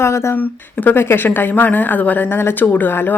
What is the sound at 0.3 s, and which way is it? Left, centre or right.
A woman's voice, left.